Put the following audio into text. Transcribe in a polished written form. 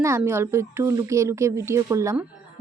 না, আমি অল্প একটু লুকিয়ে লুকিয়ে ভিডিও করলাম।